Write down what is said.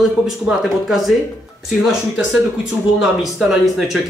V popisku máte odkazy, přihlašujte se, dokud jsou volná místa, na nic nečekejte.